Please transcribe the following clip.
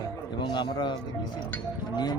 এবং আমরা নিয়ম।